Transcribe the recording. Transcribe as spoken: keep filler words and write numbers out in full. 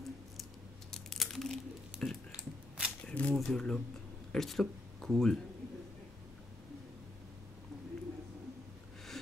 Remove your look. It's look cool.